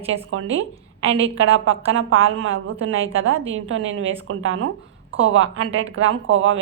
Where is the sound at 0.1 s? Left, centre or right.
Right.